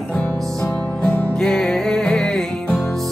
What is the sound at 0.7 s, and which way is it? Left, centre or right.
Music, left.